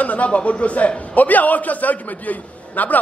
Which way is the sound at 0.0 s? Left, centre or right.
Left.